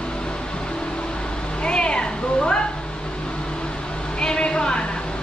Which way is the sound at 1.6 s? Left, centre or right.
Left.